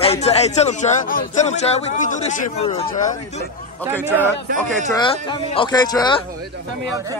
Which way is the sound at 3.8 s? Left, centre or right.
Centre.